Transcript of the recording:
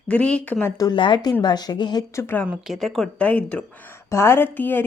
Greek ಮತ್ತು Latin ಭಾಷೆಗೆ ಹೆಚ್ಚು ಪ್ರಾಮುಖ್ಯತೆ ಕೊಡ್ತಾ ಇದ್ದರು. ಭಾರತೀಯ.